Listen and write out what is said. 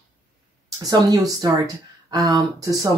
Some new start to some.